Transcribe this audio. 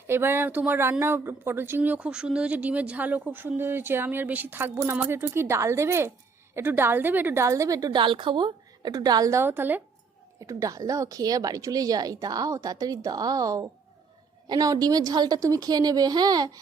এবার তোমার রান্না পটল চিংড়িও খুব সুন্দর হয়েছে, ডিমের ঝালও খুব সুন্দর হয়েছে। আমি আর বেশি থাকবো না, আমাকে একটু কি ডাল দেবে? একটু ডাল দেবে? একটু ডাল দেবে? একটু ডাল খাবো, একটু ডাল দাও তাহলে, একটু ডাল দাও, খেয়ে বাড়ি চলে যাই। দাও তাড়াতাড়ি দাও। এ নাও, ডিমের ঝালটা তুমি খেয়ে নেবে, হ্যাঁ।